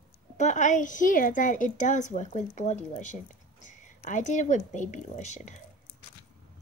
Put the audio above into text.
But I hear that it does work with body lotion. I did it with baby lotion.